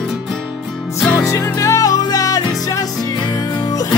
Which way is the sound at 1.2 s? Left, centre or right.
Left.